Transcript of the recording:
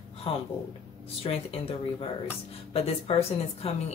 Humbled. Strength in the reverse. But this person is coming